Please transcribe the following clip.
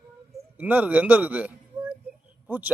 என்ன இருக்குது? எங்க இருக்குது பூச்சி?